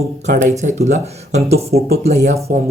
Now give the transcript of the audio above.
काढायचा आहे तुला आणि तो फोटो तुला ह्या फॉर्म.